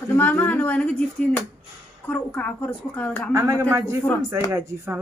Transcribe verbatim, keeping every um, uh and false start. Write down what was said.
Hadda maalmahana waa naga jiiftiine, kor u kaca, kor isku qaada gacmaha. Annaga maa jiifan mise ayagaa jiifaan?